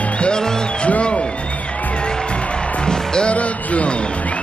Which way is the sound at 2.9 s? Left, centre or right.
Centre.